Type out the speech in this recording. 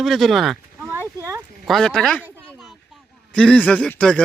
জরিমানা ক হাজার টাকা? 30,000 টাকা।